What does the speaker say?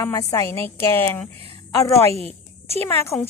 มาใส่ในแกงอร่อยที่มาของ